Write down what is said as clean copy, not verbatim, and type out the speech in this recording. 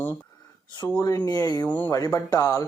சூலினியையும் வழிபட்டால்.